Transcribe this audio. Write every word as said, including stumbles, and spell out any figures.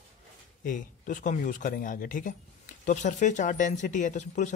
ए, तो उसको हम यूज़ करेंगे आगे, ठीक है। तो अब surface charge density है तो उसमें पूरे।